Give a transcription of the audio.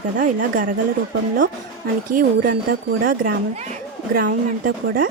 కదా, ఇలా గరగల రూపంలో మనకి ఊరంతా కూడా గ్రామం అంతా కూడా.